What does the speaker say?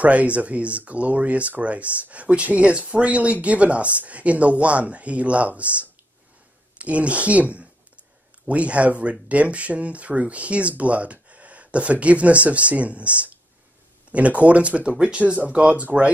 Praise of his glorious grace, which he has freely given us in the one he loves. In him we have redemption through his blood, the forgiveness of sins, in accordance with the riches of God's grace.